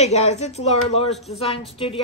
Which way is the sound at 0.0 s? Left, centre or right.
Centre.